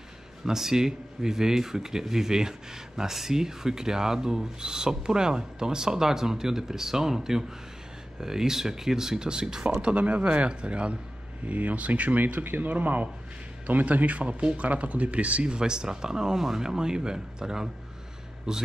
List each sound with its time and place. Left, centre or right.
0.5 s speech: centre